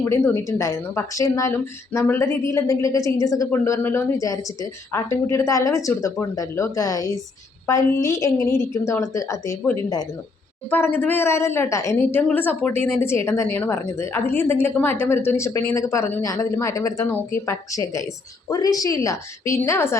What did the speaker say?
ഇവിടെയും തോന്നിയിട്ടുണ്ടായിരുന്നു. പക്ഷേ എന്നാലും നമ്മളുടെ രീതിയിൽ എന്തെങ്കിലുമൊക്കെ ചേഞ്ചസ് ഒക്കെ കൊണ്ടുവരണമല്ലോ എന്ന് വിചാരിച്ചിട്ട് ആട്ടിൻകുട്ടിയുടെ തല വെച്ച് കൊടുത്തപ്പോൾ ഉണ്ടല്ലോ ഗൈസ്, പല്ലി എങ്ങനെ ഇരിക്കും തോളത്ത് അതേപോലെ ഉണ്ടായിരുന്നു. പറഞ്ഞത് വേറെ ആരല്ല കേട്ടോ, എന്നെ ഏറ്റവും കൂടുതൽ സപ്പോർട്ട് ചെയ്യുന്ന എന്റെ ചേട്ടൻ തന്നെയാണ് പറഞ്ഞത്. അതിൽ എന്തെങ്കിലുമൊക്കെ മാറ്റം വരുത്തും നിഷപ്പെണ്ണി എന്നൊക്കെ പറഞ്ഞു. ഞാനതിൽ മാറ്റം വരുത്താൻ നോക്കി, പക്ഷേ ഗൈസ് ഒരു രക്ഷയില്ല. പിന്നെ അവസാനം.